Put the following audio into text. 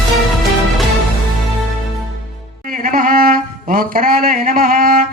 నమః. ఓం కరాలయ నమః.